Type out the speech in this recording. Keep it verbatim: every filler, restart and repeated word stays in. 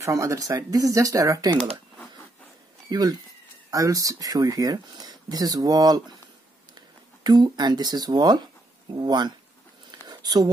From other side. This is just a rectangular. You will, I will show you here. This is wall two and this is wall one. So.